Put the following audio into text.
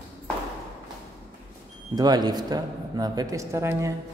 Два лифта, одна в этой стороне,